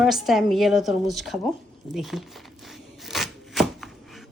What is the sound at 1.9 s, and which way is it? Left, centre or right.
Chopping, centre.